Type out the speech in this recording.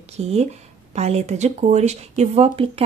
Aqui, paleta de cores, e vou aplicar.